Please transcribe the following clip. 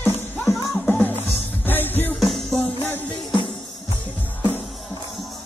Come on. Thank you for letting me.